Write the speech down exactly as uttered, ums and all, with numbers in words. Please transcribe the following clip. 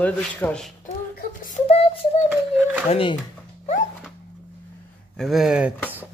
Da çıkar. Dur, kapısı da açılabiliyor. Hani? Bak. Evet.